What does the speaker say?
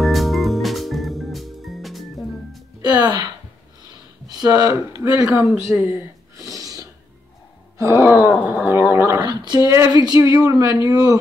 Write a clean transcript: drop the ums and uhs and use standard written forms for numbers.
Ja, så velkommen til Effektiv Julemand.